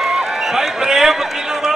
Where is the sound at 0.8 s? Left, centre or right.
Centre.